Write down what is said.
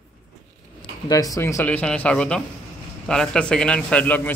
Das swing সলিউশনে স্বাগতম। তার একটা সেকেন্ড হ্যান্ড ফ্যাডলক।